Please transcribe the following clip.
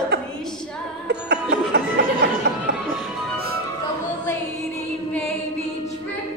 Alicia. Though a lady may be